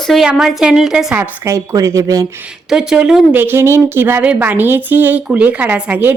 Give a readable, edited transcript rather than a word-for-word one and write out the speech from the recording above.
অবশ্যই আমার চ্যানেলটা সাবস্ক্রাইব করে দেবেন। তো চলুন দেখে নিন কিভাবে বানিয়েছি এই কুলেখাড়া শাকের।